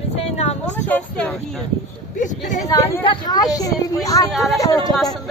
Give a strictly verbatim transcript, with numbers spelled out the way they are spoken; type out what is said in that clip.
Bizə inamımız Onu çoxdur. dəstəkləyirik. Biz Biz inanırıq ki, prezidentə xahiş edirik prezident bu işin artıq dərəcədə. araşdırılmasında.